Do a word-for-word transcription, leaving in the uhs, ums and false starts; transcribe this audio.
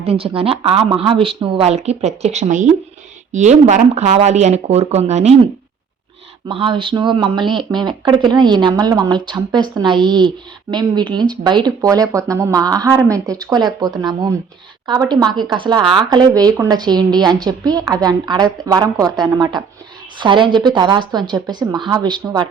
ప్రార్థించగానే ఆ మహావిష్ణువు వాళ్ళకి ప్రత్యక్షమయ్యి ఏం వరం కావాలి అని కోరుకోగానే, మహావిష్ణువు మమ్మల్ని మేము ఎక్కడికి వెళ్ళినా ఈ నెమళ్ళు మమ్మల్ని చంపేస్తున్నాయి, మేము వీటి నుంచి బయటకు పోలేకపోతున్నాము, మా ఆహారం మేము తెచ్చుకోలేకపోతున్నాము, కాబట్టి మాకు ఇక అసలు ఆకలే వేయకుండా చేయండి అని చెప్పి అవి అడగ వరం కోరుతాయి అన్నమాట. సరే అని చెప్పి తదాస్తు అని చెప్పేసి మహావిష్ణువు వాటి.